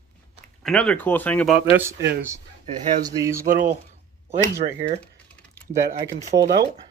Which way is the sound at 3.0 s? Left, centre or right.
Centre.